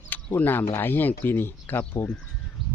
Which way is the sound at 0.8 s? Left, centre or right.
Left.